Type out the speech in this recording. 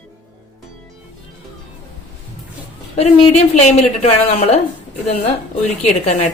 ഒരു മീഡിയം ഫ്ലെയിമിലിട്ടിട്ട് വേണം നമ്മൾ ഇതൊന്ന് ഉരുക്കിയെടുക്കാനായിട്ട്.